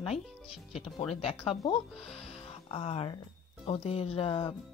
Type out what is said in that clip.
নাই, যেটা পরে দেখাবো। আর ওদের।